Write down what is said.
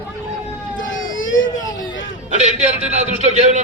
అంటే ఎన్టీఆర్ అంటే నా దృష్టిలో కేవలం.